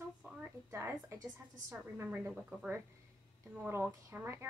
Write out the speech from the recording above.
So far it does. I just have to start remembering to look over in the little camera area.